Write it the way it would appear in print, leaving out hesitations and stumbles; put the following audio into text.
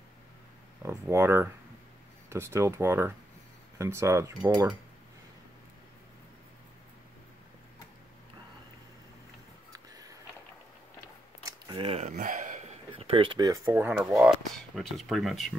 of water, distilled water, inside your boiler. And it appears to be a 400 watt, which is pretty much